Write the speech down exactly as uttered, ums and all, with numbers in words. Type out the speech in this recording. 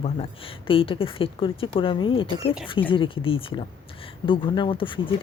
বানায়। তো এইটাকে সেট করেছি, করে আমি এটাকে ফ্রিজে রেখে দিয়েছিলাম দু ঘন্টার মতো ফ্রিজে।